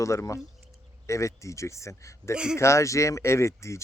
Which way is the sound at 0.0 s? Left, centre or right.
Left.